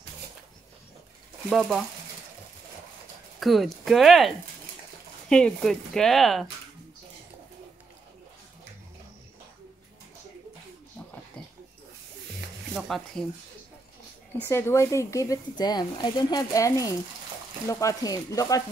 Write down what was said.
Baba. Good girl. Hey, good girl. Look at them. Look at him. He said, why they give it to them? I don't have any. Look at him. Look at